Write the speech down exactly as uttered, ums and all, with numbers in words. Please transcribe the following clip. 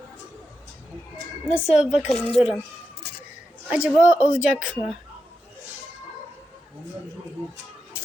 Nasıl bakalım, durun. Acaba olacak mı?